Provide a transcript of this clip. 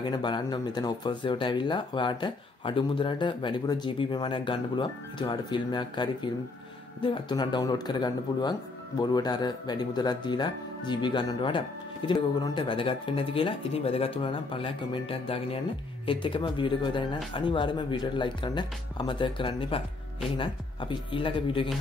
බලන්න මෙතන ඔෆර්ස් වලට ඇවිල්ලා ඔයාට අඩු මුදලට වැඩිපුර GB ප්‍රමාණයක් ගන්න පුළුවන්. ඉතින් ඔයාට ෆිල්ම් එකක් හරි ෆිල්ම් දෙකක් තුනක් ඩවුන්ලෝඩ් කරගන්න පුළුවන් බොරුවට අර වැඩි මුදලක් දීලා GB ගන්නට වඩා. ඉතින් ඔයගොල්ලන්ට වැදගත් වෙන්න ඇති කියලා. ඉතින් වැදගත් වුණා නම් පල්ලෙහා කමෙන්ට් එකක් දාගෙන යන්න. ඒත් එක්කම වීඩියෝ එක හොඳයි නම් අනිවාර්යයෙන්ම වීඩියෝ එකට ලයික් කරන්න අමතක කරන්න එපා. එහෙනම් අපි ඊළඟ වීඩියෝ එකෙන්.